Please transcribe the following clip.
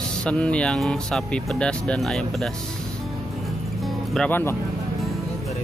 Pesen yang sapi pedas dan ayam pedas. Berapaan, Bang?